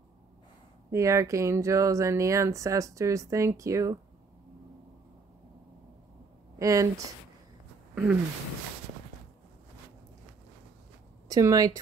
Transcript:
The archangels and the ancestors, thank you. And to my